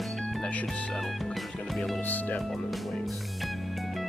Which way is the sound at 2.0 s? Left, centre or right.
Left.